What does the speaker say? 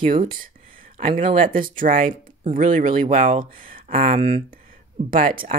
Cute. I'm going to let this dry really, really well. But